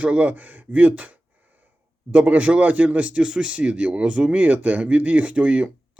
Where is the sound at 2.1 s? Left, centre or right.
Right.